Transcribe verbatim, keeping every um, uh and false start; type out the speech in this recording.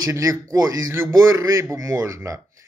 Очень легко, из любой рыбы можно.